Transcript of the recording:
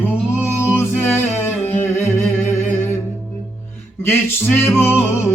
Geçti bu.